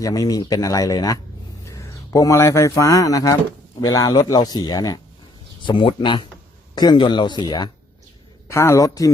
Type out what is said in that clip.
ยังไม่มีเป็นอะไรเลยนะ พวงมาลัยไฟฟ้านะครับ เวลารถเราเสียเนี่ย สมมตินะ เครื่องยนต์เราเสีย ถ้ารถที่